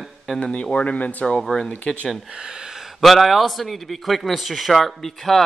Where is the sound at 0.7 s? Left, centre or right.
Left.